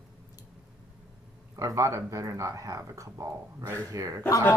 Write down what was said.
Arvata better not have a cabal right here.